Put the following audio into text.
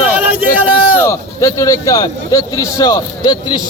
3300, 33 টাকা, 3300, 33।